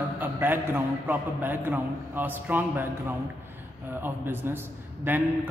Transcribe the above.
A background, proper background, a strong background of business, then.